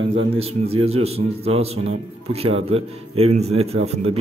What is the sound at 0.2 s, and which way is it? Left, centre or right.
Speech, right.